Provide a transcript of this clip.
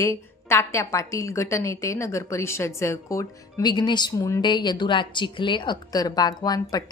तात्या पाटील, गटनेते, नगरपरिषद जळकोट, विघ्नेश मुंडे, यदुराज चिखले, अख्तर बागवान.